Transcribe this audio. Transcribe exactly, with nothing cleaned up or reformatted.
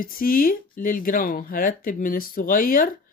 Petit لل grand، هرتب من الصغير.